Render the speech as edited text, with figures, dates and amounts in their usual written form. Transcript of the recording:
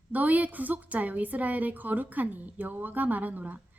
너희의 구속자요 이스라엘의 거룩한 이 여호와가 말하노라.